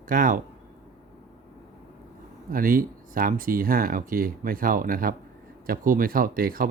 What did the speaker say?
9 อันนี้ 3 4 5 โอเค ไม่เข้านะครับ จับคู่ไม่เข้าแต่เข้า